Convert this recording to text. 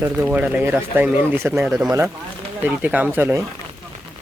तर जो वडाला हे रस्ता आहे मेन, दिसत नाही आता तुम्हाला. तर इथे काम चालू आहे.